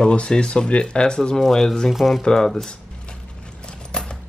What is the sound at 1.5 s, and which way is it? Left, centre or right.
Speech, centre.